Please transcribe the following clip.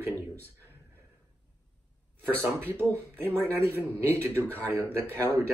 Can use. For some people, they might not even need to do cardio. The calorie